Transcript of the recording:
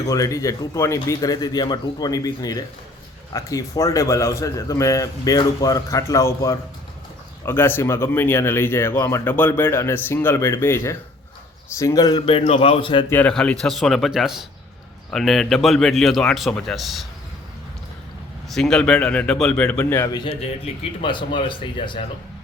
Quality જે તૂટવાની બીક રહેતી હતી, આમાં તૂટવાની બીક નહીં રહે. આખી ફોલ્ડેબલ આવશે, જે તમે બેડ ઉપર, ખાટલા ઉપર, અગાસીમાં ગમે ત્યાંને લઈ જઈ શકો. આમાં ડબલ બેડ અને સિંગલ બેડ બે છે. સિંગલ બેડનો ભાવ છે અત્યારે ખાલી 650 અને ડબલ બેડ લ્યો તો 850. સિંગલ બેડ અને ડબલ બેડ બંને આવી છે, જે એટલી કીટમાં સમાવેશ થઈ જશે આનો.